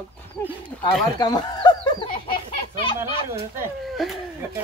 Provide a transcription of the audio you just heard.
Abarca más. Son más largos ustedes.